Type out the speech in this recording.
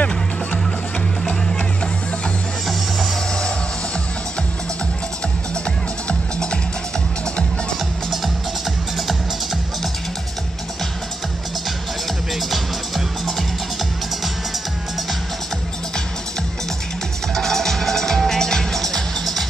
Anong sabihin ko, mga tol?